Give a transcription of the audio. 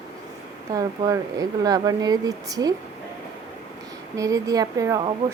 তারপর এগুলো আবার নেড়ে দিচ্ছি। নেড়ে দিয়ে আপনারা অবশ্যই।